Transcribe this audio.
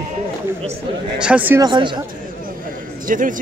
Cḥal ssina xali, cḥal?